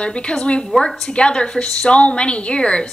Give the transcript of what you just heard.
Because we've worked together for so many years.